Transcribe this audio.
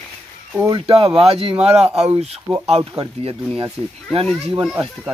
उल्टा बाजी मारा और उसको आउट कर दिया दुनिया से, यानी जीवन अस्त कर।